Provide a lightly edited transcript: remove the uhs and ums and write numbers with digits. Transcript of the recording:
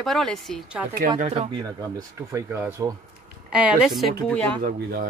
Parole sì, cioè Perché anche la cabina cambia, se tu fai caso. Adesso è buia. Da guidare.